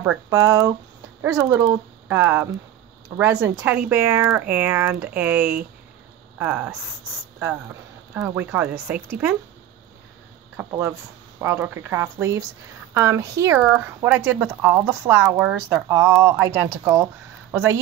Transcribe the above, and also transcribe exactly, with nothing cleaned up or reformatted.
Fabric bow. There's a little um, resin teddy bear and a, uh, uh, oh, we call it a safety pin. A couple of Wild Orchid Craft leaves. Um, here, what I did with all the flowers, they're all identical, was I